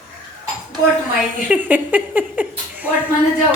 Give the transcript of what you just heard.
કોર્ટમાં આવી, કોર્ટમાં ન જાવ.